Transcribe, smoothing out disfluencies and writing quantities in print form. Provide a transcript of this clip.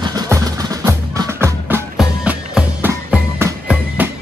(no speech)